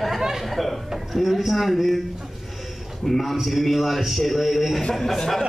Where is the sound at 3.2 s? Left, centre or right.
Centre.